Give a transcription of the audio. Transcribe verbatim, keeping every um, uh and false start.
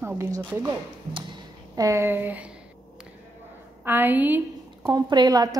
Alguém já pegou. É... Aí, comprei lá também.